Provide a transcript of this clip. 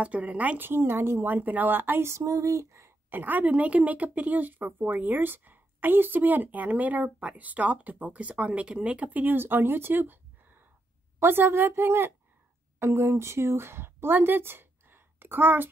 After the 1991 Vanilla Ice movie, and I've been making makeup videos for 4 years. I used to be an animator, but I stopped to focus on making makeup videos on YouTube. Once I have that pigment, I'm going to blend it. The car.